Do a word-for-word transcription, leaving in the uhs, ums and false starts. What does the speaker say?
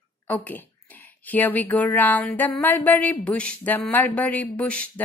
Okay. Here we go round the mulberry bush, the mulberry bush, the